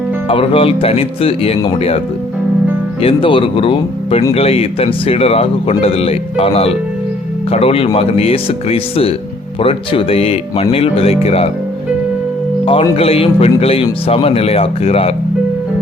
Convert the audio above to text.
அவர்களால் தனித்து இயங்க முடியாது. எந்த ஒரு குருவும் பெண்களை தன் சீடராக கொண்டதில்லை. ஆனால் கடவுளின் மகன் இயேசு கிறிஸ்து புரட்சி விதையை மண்ணில் விதைக்கிறார். ஆண்களையும் பெண்களையும் சமநிலையாக்குகிறார்.